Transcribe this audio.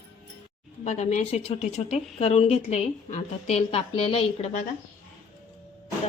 बघा, मी असे छोटे छोटे करून घेतले. आता तेल तापलेलं आहे इकडं बघा.